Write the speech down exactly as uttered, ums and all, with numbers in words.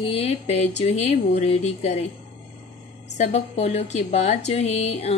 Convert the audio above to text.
लिए पेज जो है वो रेडी करें। सबक पोलो के बाद जो है।